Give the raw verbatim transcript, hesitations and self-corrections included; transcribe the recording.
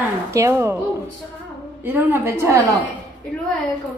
Kéo. Đi đâu là phải chờ rồi.